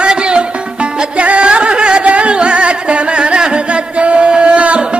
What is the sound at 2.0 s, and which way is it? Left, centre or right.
Music, right.